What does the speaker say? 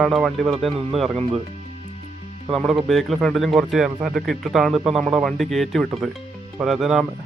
വണ്ടി വെറുതെ നിന്ന് കറങ്ങുന്നത്. അപ്പോൾ നമ്മുടെ ബേക്കിലും ഫ്രണ്ടിലും കുറച്ച് എംസാൻഡൊക്കെ ഇട്ടിട്ടാണ് ഇപ്പോൾ നമ്മുടെ വണ്ടി കയറ്റി വിട്ടത്. പോരാത്തതിന്.